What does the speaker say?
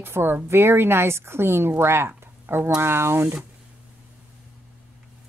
For a very nice clean wrap around.